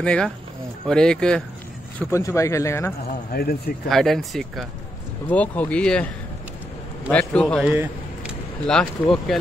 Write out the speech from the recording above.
का और एक छुपन छुपाई खेलने का ना, हाँ, hide and seek का। Hide and seek का वॉक होगी ये। Back to home last walk क्या।